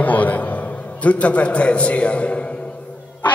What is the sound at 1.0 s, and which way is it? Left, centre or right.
A man's voice, left.